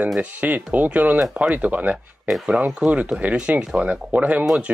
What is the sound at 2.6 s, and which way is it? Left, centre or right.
Speech, right.